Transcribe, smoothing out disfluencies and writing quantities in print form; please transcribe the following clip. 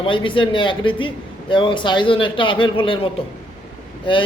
জামাই বীজের ন্যায় আকৃতি এবং সাইজ অনেকটা আপেল ফলের মতো।